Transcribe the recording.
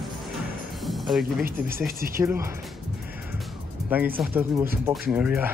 Alle Gewichte bis 60 Kilo. Dann geht's noch darüber zum Boxing Area.